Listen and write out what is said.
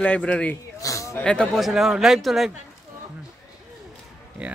Library. Ito po sila, oh. Live to live.